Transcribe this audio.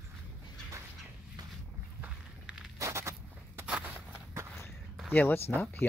Yeah, let's not pee.